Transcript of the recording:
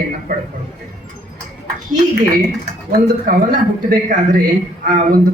ಪಡ್ಕೊಳ್ಳುತ್ತೆ. ಹೀಗೆ ಒಂದು ಕವನ ಹುಟ್ಟಬೇಕಾದ್ರೆ ಆ ಒಂದು.